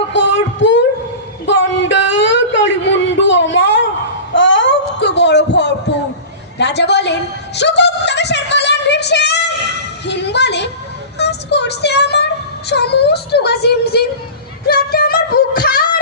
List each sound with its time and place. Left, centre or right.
0.3 s a sound: left
10.1 s a woman's voice: left
11.2 s child singing: left